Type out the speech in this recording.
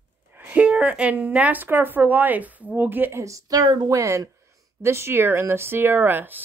Here in NASCAR for Life will get his third win this year in the CRS.